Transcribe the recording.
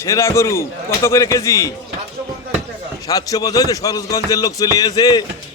সেরা গরু কত করে কেজি? 750। তো সরোজগঞ্জের লোক চলে এসে।